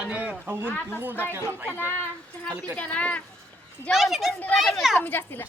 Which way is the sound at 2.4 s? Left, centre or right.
Centre.